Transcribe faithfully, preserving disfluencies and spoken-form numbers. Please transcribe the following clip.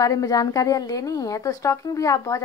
बारे में जानकारियाँ लेनी है तो स्टॉकिंग भी आप बहुत।